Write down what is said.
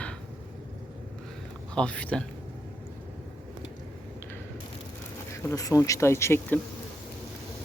Hafiften. Şöyle son çıtayı çektim.